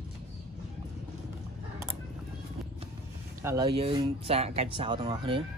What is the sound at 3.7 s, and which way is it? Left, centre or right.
Speech, right.